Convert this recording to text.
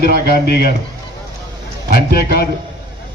ఇందిరాగాంధీ గారు. అంతేకాదు,